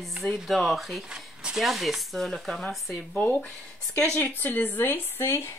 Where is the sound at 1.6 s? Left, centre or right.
Centre.